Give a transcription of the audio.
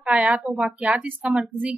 हकायात और वाक़यात इसका मरकज़ी।